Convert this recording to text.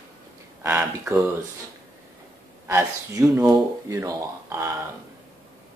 Because as you know,